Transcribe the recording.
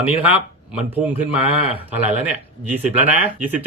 อนนี้นะครับมันพุ่งขึ้นมาเท่าไหร่แล้วเนี่ย 20 แล้วนะ